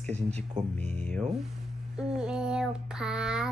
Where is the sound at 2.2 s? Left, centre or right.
Centre.